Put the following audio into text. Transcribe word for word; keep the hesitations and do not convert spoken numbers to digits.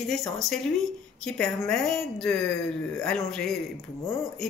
Descend. C'est lui qui permet d'allonger les poumons et